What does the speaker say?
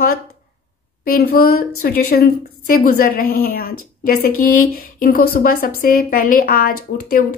बहुत painful situation से गुजर रहे हैं आज। जैसे कि इनको सुबह सबसे पहले आज उठते उठते।